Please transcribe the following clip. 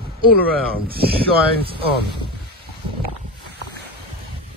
All around, shines on.